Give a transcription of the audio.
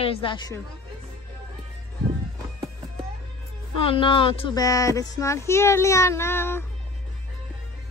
Where is that shoe? Oh no, too bad. It's not here, Liana.